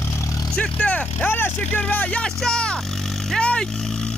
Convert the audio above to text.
Çıktı. Hele şükür be. Yaşa. Geç.